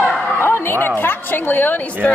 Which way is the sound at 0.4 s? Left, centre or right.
Left.